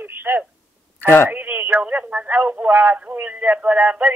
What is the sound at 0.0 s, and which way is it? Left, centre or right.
Telephone, right.